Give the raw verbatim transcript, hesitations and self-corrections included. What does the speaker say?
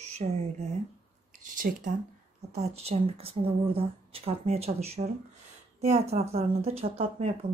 Şöyle çiçekten, hatta çiçeğin bir kısmını da burada çıkartmaya çalışıyorum. Diğer taraflarını da çatlatma yapılmış.